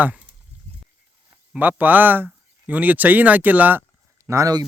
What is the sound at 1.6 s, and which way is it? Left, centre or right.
Speech, right.